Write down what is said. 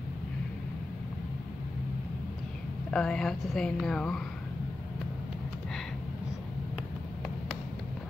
I have to say no.